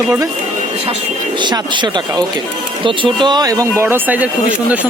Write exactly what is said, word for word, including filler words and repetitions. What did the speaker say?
পড়বে সাতশো টাকা। ওকে, তো ছোট এবং বড় সাইজের খুবই সুন্দর সুন্দর।